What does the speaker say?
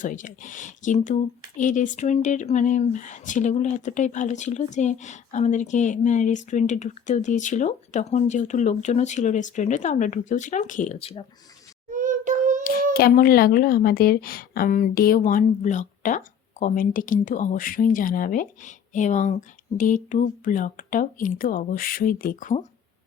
হয়ে যায়। কিন্তু এই রেস্টুরেন্টের মানে ছেলেগুলো এতটাই ভালো ছিল যে আমাদেরকে রেস্টুরেন্টে ঢুকতেও দিয়েছিল। তখন যেহেতু লোকজনও ছিল রেস্টুরেন্টে, তো আমরা ঢুকেও ছিলাম, খেয়েও ছিলাম। কেমন লাগলো আমাদের ডে 1 ব্লগটা কমেন্টে কিন্তু অবশ্যই জানাবে এবং ডে 2 ব্লগটাও কিন্তু অবশ্যই দেখো।